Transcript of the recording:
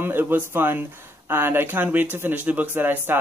It was fun, and I can't wait to finish the books that I started.